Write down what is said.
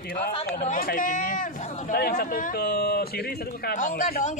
Kira kalau berdua kayak gini, kita yang satu ke kiri, satu ke kanan. Oh enggak dong.